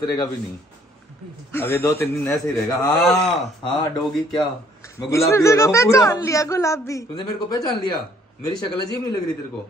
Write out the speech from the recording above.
उतरेगा भी नहीं, अब ये 2-3 दिन ऐसे ही रहेगा। हाँ हाँ डोगी क्या मैं गुलाबी हो रहा हूँ पूरा। पहचान लिया गुलाबी। तूने मेरे को पहचान लिया? मेरी शक्ल अजीब नहीं लग रही तेरे को?